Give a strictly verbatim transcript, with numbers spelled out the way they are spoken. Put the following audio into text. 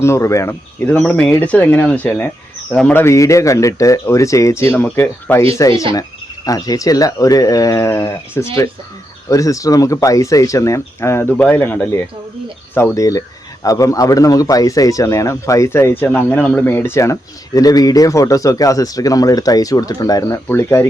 അറുന്നൂറ് രൂപയാണ്. ഇത് നമ്മൾ മേടിച്ചത് എങ്ങനെയാണെന്ന് വെച്ചാൽ, നമ്മുടെ വീഡിയോ കണ്ടിട്ട് ഒരു ചേച്ചി നമുക്ക് പൈസ അയച്ചെന്ന്, ആ ചേച്ചിയല്ല, ഒരു സിസ്റ്റർ, ഒരു സിസ്റ്റർ നമുക്ക് പൈസ അയച്ചു തന്നെ, ദുബായിലെങ്ങാണ്ടല്ലേ, സൗദിയിൽ. അപ്പം അവിടെ നമുക്ക് പൈസ അയച്ചു തന്നെയാണ്. പൈസ അയച്ചു തന്നെ അങ്ങനെ നമ്മൾ മേടിച്ചാണ്. ഇതിന്റെ വീഡിയോയും ഫോട്ടോസും ഒക്കെ ആ സിസ്റ്റർക്ക് നമ്മൾ എടുത്ത് അയച്ചു കൊടുത്തിട്ടുണ്ടായിരുന്നു. പുള്ളിക്കാരി.